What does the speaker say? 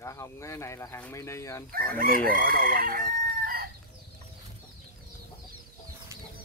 Dạ không, cái này là hàng mini anh. Mini rồi. Khỏi đầu hoành rồi.